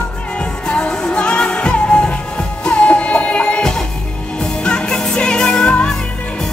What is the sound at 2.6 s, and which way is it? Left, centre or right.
Music, centre.